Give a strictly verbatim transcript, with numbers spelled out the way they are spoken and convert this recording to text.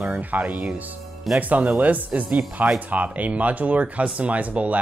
Learn how to use. Next on the list is the PiTop, a modular customizable